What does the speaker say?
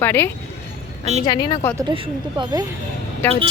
পারে, আমি জানি না কতটা শুনতে পাবে। এটা হচ্ছে।